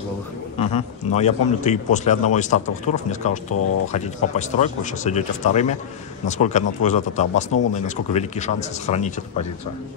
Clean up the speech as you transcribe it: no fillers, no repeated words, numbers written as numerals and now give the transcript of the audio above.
Угу. Но я помню, ты после одного из стартовых туров мне сказал, что хотите попасть в тройку, сейчас идете вторыми. Насколько, на твой взгляд, это обоснованно и насколько велики шансы сохранить эту позицию?